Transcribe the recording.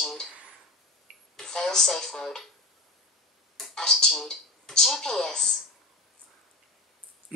Fail safe mode. Attitude. GPS.